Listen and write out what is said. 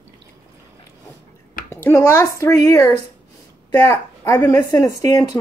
In the last 3 years that I've been missing a stand to